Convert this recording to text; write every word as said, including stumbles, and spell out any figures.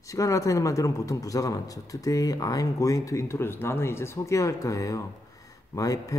시간을 나타내는 말들은 보통 부사가 많죠. Today I'm going to introduce. 나는 이제 소개할 거예요. My pet.